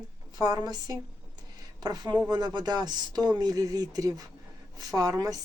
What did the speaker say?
Фармасі. Парфумована вода 100 мл Фармасі.